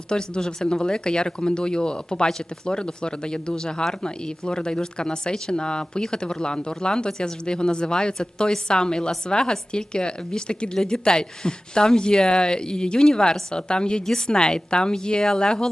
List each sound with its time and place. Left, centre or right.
0.1 s speech: centre